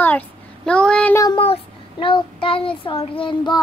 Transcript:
No animals, no dinosaurs involved.